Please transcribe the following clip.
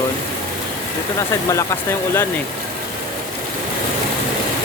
Dito na side, malakas na yung ulan eh.